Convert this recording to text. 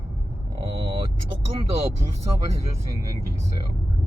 조금 더 boost up을 해줄 수 있는 게 있어요.